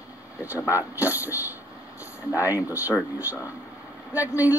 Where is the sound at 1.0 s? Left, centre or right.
Right.